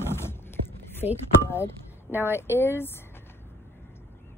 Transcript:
Fake blood. Now it is